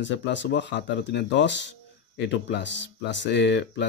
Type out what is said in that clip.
Plus হ'ব, 7 আৰু 3 10, এইটো প্লাছ প্লাছ।